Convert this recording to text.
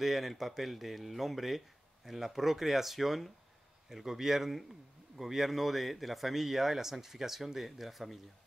En el papel del hombre en la procreación, el gobierno de la familia y la santificación de la familia.